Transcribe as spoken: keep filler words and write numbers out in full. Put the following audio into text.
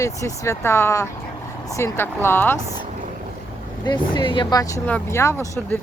Ці свята Сінта Клас. Десь я бачила об'яву, що.